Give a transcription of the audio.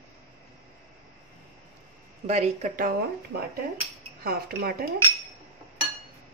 बारीक कटा हुआ टमाटर, हाफ टमाटर है।